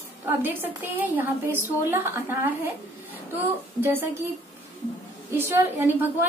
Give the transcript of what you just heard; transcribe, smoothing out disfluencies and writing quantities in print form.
तो आप देख सकते हैं यहाँ पे 16 अनार है। तो जैसा कि ईश्वर यानी भगवान।